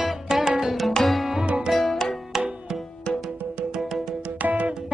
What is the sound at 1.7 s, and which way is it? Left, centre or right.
Tabla, centre.